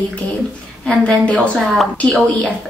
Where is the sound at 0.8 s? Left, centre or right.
Centre.